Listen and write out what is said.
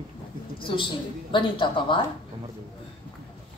Sushri Vanita Pawar.